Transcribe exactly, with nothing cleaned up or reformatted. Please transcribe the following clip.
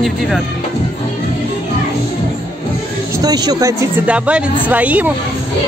Не в девятку. Что еще хотите добавить своим?